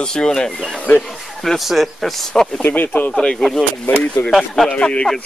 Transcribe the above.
Del sesso. E ti mettono tra i coglioni il marito che ti cura le.